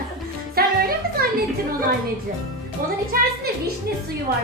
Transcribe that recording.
Sen öyle mi zannettin onu anneciğim? Onun içerisinde vişne suyu var.